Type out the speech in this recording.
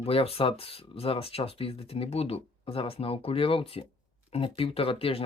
Бо я в сад зараз часто їздити не буду. Зараз на окуліровці. На 1,5 тижня.